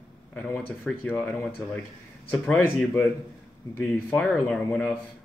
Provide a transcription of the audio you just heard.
I don't want to freak you out. I don't want to like surprise you, but the fire alarm went off.